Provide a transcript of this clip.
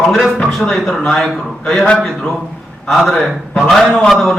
ಕಾಂಗ್ರೆಸ್ ಪಕ್ಷದ ಇತರ ನಾಯಕರು ಕೈ ಹಾಕಿದ್ರು. ಆದರೆ ಪಲಾಯನವಾದವನ್ನು.